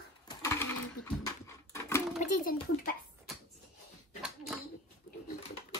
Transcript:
But it's in best.